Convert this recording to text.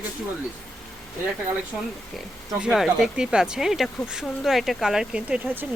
44। এই একটা কালেকশন। দেখতেই পাচ্ছেন, এটা খুব সুন্দর একটা কালার কিন্তু, এটা হচ্ছে।